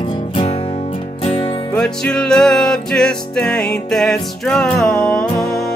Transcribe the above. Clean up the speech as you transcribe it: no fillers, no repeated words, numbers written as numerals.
But your love just ain't that strong.